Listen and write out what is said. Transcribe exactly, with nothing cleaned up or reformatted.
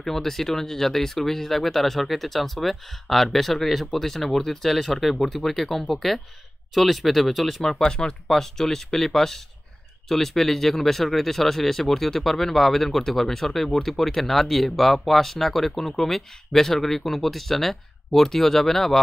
মধ্যে সিট অনুযায়ী যাদের স্কোর বেশি থাকবে তারা সরকারিতে চান্স পাবে। আর বেসরকারি এসব প্রতিষ্ঠানে ভর্তি হতে চাইলে সরকারি ভর্তি পরীক্ষায় কমপক্ষে চল্লিশ পেতে হবে। চল্লিশ mark pass mark pass, চল্লিশ পেলেই পাস, চল্লিশ পেলেই যে কোনো বেসরকারিতে সরাসরি এসে ভর্তি হতে পারবেন বা আবেদন করতে পারবেন। সরকারি ভর্তি পরীক্ষা না দিয়ে বা পাস না করে কোনো ক্রমে বেসরকারি কোনো প্রতিষ্ঠানে ভর্তি হওয়া যাবে না বা।